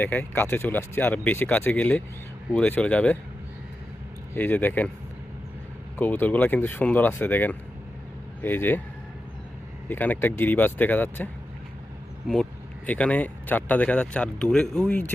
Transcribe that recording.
দেখাই, কাছে চলে আসছি, আর বেশি কাছে গেলে উড়ে চলে যাবে। এই যে দেখেন কবুতরগুলো কিন্তু সুন্দর আছে দেখেন। এই যে এখানে একটা গিরিবাজ দেখা যাচ্ছে, মোট এখানে চারটা দেখা যাচ্ছে, আর দূরে ওই যে।